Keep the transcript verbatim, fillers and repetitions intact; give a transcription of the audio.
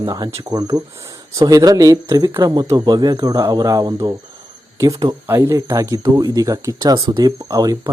ಹಂಚಿಕೊಂಡ್ರು. So ಇದರಲ್ಲಿ ತ್ರಿವಿಕ್ರಮ್ ಮತ್ತು ಭವ್ಯಗೌಡ ಅವರ ಒಂದು ಗಿಫ್ಟ್ ಹೈಲೈಟ್ ಆಗಿದ್ದು, ಇದೀಗ ಕಿಚ್ಚ ಸುದೀಪ್ ಅವರಿಬ್ಬರ.